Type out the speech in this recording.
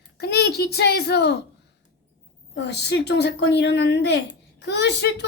근데 이 기차에서 실종 사건이 일어났는데 그 실종